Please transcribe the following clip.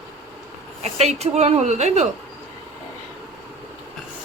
একটা ইচ্ছে পূরণ হলো, তাই তো?